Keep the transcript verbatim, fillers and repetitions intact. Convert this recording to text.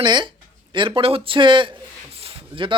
এখানে এরপরে হচ্ছে যেটা।